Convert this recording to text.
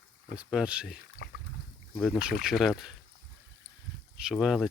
Ось перший. Видно, що очерет шевелить.